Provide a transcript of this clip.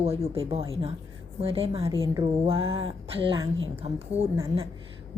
อยู่บ่อยๆเนาะเมื่อได้มาเรียนรู้ว่าพลังแห่งคำพูดนั้นน่ะ